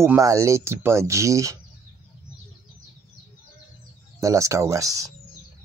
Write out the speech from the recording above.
Malè ki pandje nan Laskawobas.